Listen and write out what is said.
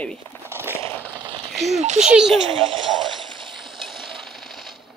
Maybe. Machine gun!